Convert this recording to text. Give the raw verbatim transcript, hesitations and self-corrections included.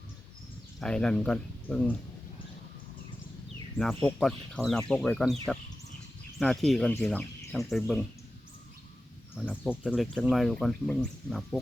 ไอ้นั่นก่อนเบิ่ง หน้าปกก่อนเข้าหน้าปกไว้ก่อนจัก หน้าที่ก่อนพี่น้องจังไปเบิ่ง เข้าหน้าปกจักเล็กจักน้อยไว้ก่อนเบิ่งหน้าปก